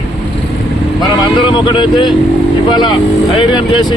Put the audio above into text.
మనం అందరం ఒకటైతే ఇవాళ ధైర్యం చేసి.